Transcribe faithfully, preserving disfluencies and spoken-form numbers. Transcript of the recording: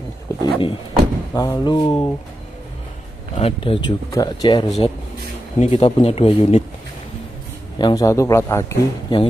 Seperti ini. Lalu ada juga C R Z. Ini kita punya dua unit. Yang satu plat A G, yang